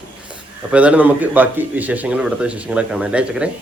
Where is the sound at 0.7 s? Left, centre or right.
Centre.